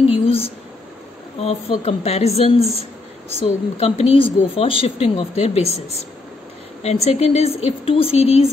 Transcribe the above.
Use of comparisons, so companies go for shifting of their bases. And second is, if two series